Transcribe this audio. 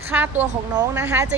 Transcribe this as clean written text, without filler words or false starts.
ค่าตัวของน้องนะคะจะ